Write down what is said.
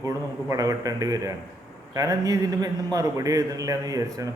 നമുക്ക് പടവെട്ടേണ്ടി വരികയാണ്. കാരണം ഇനി ഇതിന് മറുപടി എഴുതണില്ല എന്ന് വിചാരിച്ചാണ്.